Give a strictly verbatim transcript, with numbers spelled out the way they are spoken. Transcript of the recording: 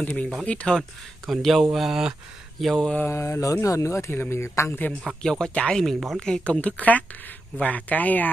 Thì mình bón ít hơn, còn dâu dâu lớn hơn nữa thì là mình tăng thêm, hoặc dâu có trái thì mình bón cái công thức khác. Và cái.